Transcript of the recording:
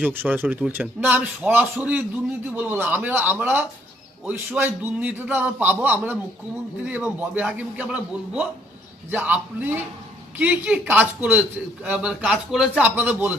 সরাসরি তুলছেন। না, আমি সরাসরি দুর্নীতি বলবো না। আমরা ওই সময় দুর্নীতিটা আমরা পাবো। আমরা মুখ্যমন্ত্রী এবং ববি হাকিমকে আমরা বলবো যে আপনি কি কি কাজ করেছে, মানে কাজ করেছে আপনাদের বলেছে।